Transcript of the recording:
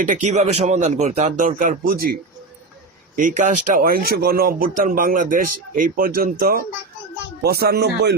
এটা কিভাবে সমাধান করে? তার দরকার পুঁজি। এই কাজটা অহিংস গণ অভ্যুত্থান বাংলাদেশ এই পর্যন্ত 95।